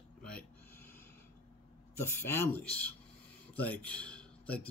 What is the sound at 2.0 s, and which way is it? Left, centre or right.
Speech, centre.